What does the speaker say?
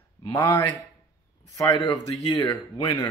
My Fighter of the Year winner.